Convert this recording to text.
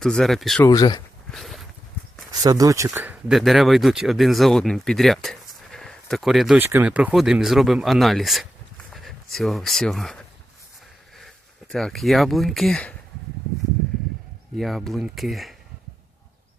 Тут зараз пішов вже садочок, де дерева йдуть один за одним підряд. Тако рядочками проходимо і зробимо аналіз цього всього. Так, яблуньки. Яблуньки.